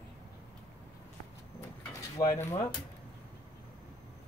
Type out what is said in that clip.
Light them up.